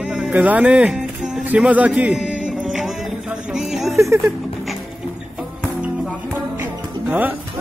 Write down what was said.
Kazane Shimazaki. हाँ।